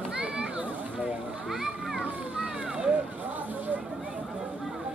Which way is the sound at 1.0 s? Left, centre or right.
Centre.